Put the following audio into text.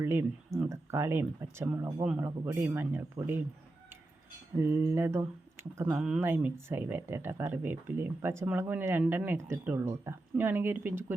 ഉള്ളിയും തക്കാളിയും പച്ചമുളകും മുളക് പൊടിയും മഞ്ഞൾപ്പൊടിയും എല്ലാതും ഒക്കെ നന്നായി മിക്സായി വരട്ടെ കേട്ടോ. കറിവേപ്പിലയും പച്ചമുളക് പിന്നെ രണ്ടെണ്ണം എടുത്തിട്ടുള്ളൂ കേട്ടോ. ഇനി വേണമെങ്കിൽ ഒരു പിഞ്ച്.